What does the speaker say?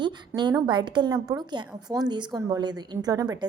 నేను బయటకు వెళ్ళినప్పుడు ఫోన్ తీసుకొని పోలేదు, ఇంట్లోనే పెట్టేసి.